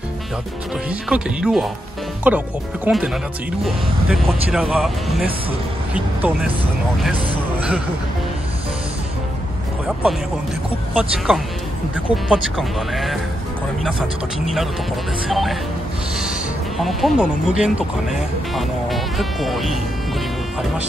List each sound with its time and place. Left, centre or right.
0.8 s speech: centre
11.0 s speech: centre
14.4 s speech: centre
16.7 s speech: centre